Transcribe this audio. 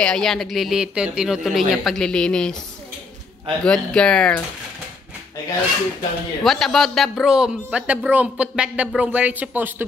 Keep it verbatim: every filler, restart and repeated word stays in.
Ayan, naglilito. Tinutuloy niya paglilinis. I, Good girl. I gotta sweep down here. What about the broom? But the broom, put back the broom where it's supposed to.